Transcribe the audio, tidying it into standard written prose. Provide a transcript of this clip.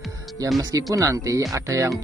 Ya meskipun nanti ada yang